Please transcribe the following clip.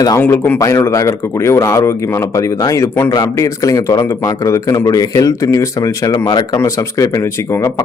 அது அவங்களுக்கும் பயனுள்ளதாக இருக்கக்கூடிய ஒரு ஆரோக்கியமான பதிவு தான். இது போன்ற அப்டேட்ஸ்களை நீங்கள் தொடர்ந்து பார்க்கறதுக்கு நம்மளுடைய ஹெல்த் நியூஸ் தமிழ் சேனலை மறக்காம சப்ஸ்கிரைப் பண்ணி வச்சுக்கோங்க.